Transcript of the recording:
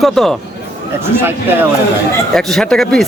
কত? 160 টাকা করে ভাই। 160 টাকা পিস।